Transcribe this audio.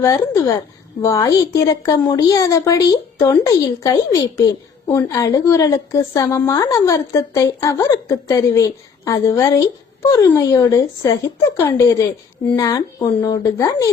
வருந்துவர். வாயை திறக்க முடியாதபடி தொண்டையில் கை வைப்பேன். உன் அழுகுரலுக்கு சமமான வருத்தத்தை அவருக்கு தருவேன். அதுவரை பொறுமையோடு சகித்து கொண்டிரு. நான் உன்னோடுதான்.